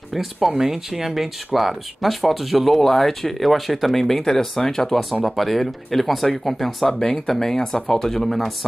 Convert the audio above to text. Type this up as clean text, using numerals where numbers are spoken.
Principalmente em ambientes claros. Nas fotos de low light, eu achei também bem interessante a atuação do aparelho. Ele consegue compensar bem também essa falta de iluminação.